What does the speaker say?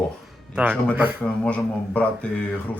Якщо ми так можемо брати гру.